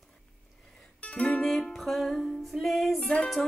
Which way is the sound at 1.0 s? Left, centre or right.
Left.